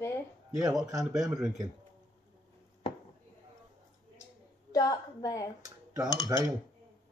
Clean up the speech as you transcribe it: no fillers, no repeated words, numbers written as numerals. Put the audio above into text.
Beer. Yeah, what kind of beer am I drinking? Dark Veil. Dark Veil.